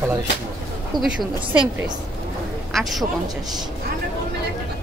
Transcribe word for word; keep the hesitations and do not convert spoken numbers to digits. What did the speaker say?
খুবই সুন্দর, same price আটশো পঞ্চাশ।